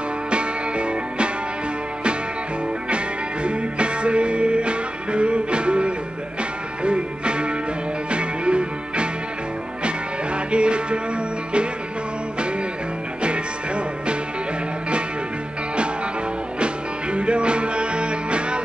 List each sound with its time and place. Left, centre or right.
0.3 s music: right
3.4 s music: right
13.2 s music: right
16.5 s music: right